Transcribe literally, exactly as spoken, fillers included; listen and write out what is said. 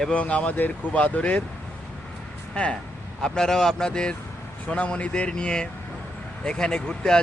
এবং আমাদের খুব আদরের। হ্যাঁ, আপনারাও আপনাদের সোনামণিদের নিয়ে এখানে ঘুরতে।